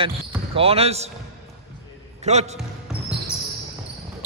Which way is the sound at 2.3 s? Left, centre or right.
Right.